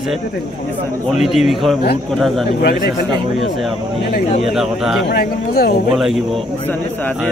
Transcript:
পলিটিৰ বিষয়ে বহুত কথা জানিবলৈ চেষ্টা কৰি আছে। আপুনি দুই এটা কথা ক'ব লাগিব।